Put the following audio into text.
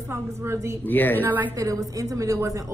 Song is real deep. Yes. And I like that it was intimate. It wasn't.